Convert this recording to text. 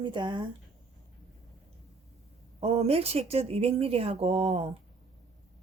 멸치 액젓 200ml 하고.